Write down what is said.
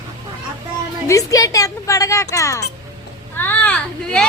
Biscuit ఎంత పడగాక. నువ్వే.